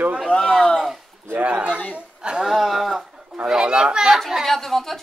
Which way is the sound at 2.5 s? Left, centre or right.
Centre.